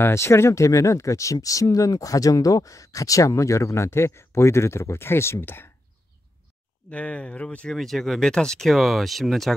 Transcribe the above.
시간이 좀 되면은 그 심는 과정도 같이 한번 여러분한테 보여드리도록 하겠습니다. 네, 여러분 지금 이제 그 메타스퀘어 심는 작업.